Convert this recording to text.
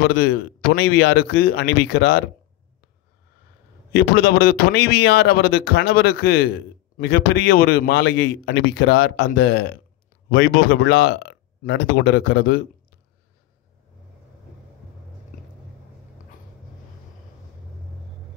அவரது துணைவியாருக்கு அணிவிக்கிறார். இப்பொழுது அவரது துணைவியார் அவரது கணவருக்கு மிகப்பெரிய ஒரு மாலையை அணிவிக்கிறார். அந்த வைபோக விழா நடந்து கொண்டிருக்கிறது.